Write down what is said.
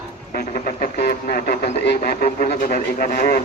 बॅटीच्या पट्ट्यात खेळत नाही तोपर्यंत एक धाव पूर्ण करतात. एका धावेवर.